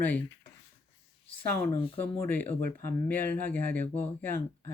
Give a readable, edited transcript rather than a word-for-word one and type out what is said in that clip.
사운은 그물의 업을 판멸하게 하려고.